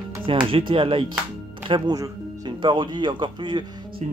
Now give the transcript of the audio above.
C'est un GTA-like. Très bon jeu. C'est une parodie encore plus.